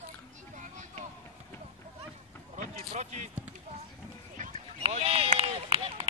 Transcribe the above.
Proti, proti.